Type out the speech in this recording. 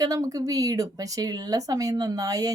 നമുക്ക് വീടും. പക്ഷെ ഉള്ള സമയം നന്നായി.